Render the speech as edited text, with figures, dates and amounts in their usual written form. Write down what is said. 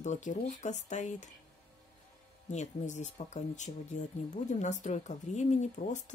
Блокировка стоит. Нет, мы здесь пока ничего делать не будем. Настройка времени, просто.